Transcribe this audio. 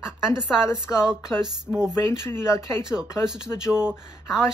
Underside of the skull, close, more ventrally located or closer to the jaw? How